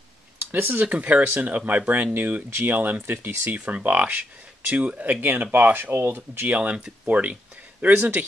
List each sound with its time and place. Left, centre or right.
0.5 s speech: right